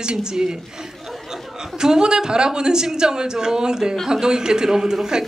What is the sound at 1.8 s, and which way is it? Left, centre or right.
A woman's voice, right.